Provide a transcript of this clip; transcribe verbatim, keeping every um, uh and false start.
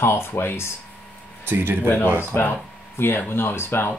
Pathways. So you did a bit of work when I was about, yeah, when I was about.